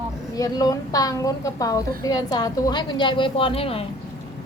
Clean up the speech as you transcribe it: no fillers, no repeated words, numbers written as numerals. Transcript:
เหรียญล้นตังล้นกระเป๋าทุกเดือนสาธุให้คุณยายอวยพรให้หน่อย